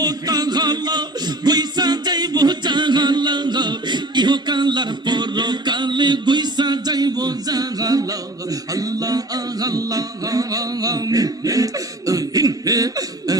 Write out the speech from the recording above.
তাহালা গুইসা যাইব জাহালা, ইহকালার পরকালে গুইসা যাইব জাহালা। আল্লাহ আল্লাহ।